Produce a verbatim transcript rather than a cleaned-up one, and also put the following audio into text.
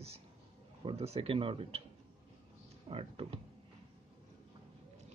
For the second orbit R two.